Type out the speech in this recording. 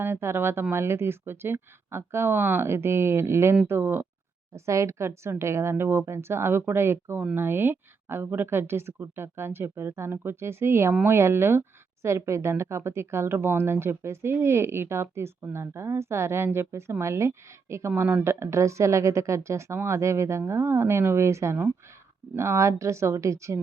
కానీ తర్వాత మళ్ళీ తీసుకొచ్చి, అక్క ఇది length side cuts ఉంటాయి కదండి, ఓపెన్స్, అవి కూడా ఎక్కువ ఉన్నాయి, అవి కూడా కట్ చేసి కుట్టక్క అని చెప్పారు. తనకు వచ్చేసి ఎమ్ ఎల్ సరిపోయిద్దంట, కాకపోతే ఈ కలర్ బాగుందని చెప్పేసి ఈ టాప్ తీసుకుందంట. సరే అని చెప్పేసి మళ్ళీ ఇక మనం డ్రెస్ ఎలాగైతే కట్ చేస్తామో అదే విధంగా నేను వేశాను. ఆ డ్రెస్ ఒకటి ఇచ్చింది.